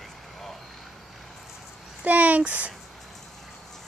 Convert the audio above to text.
Thanks.